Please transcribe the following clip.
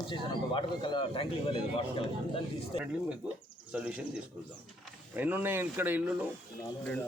చేశాను, ఒక వాటర్ ట్యాంకులు ఇవ్వలేదు, వాటర్ కలెక్షన్ దానికి ఇస్తే. మీకు సొల్యూషన్ తీసుకుందాం. ఎన్ని ఉన్నాయి ఇక్కడ ఇల్లులు? రెండు.